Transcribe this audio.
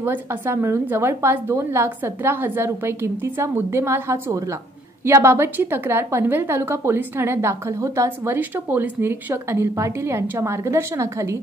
असा मिळून जवळपास 2,17,000 रुपये किमतीचा मुद्देमाल हा चोरला. याबाबतची तक्रार पनवेल तालुका पोलीस ठाण्यात दाखल होताच वरिष्ठ पोलीस निरीक्षक अनिल पाटील यांच्या मार्गदर्शनाखाली.